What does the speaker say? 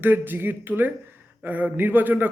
জিগির তুলে নির্বাচনটা।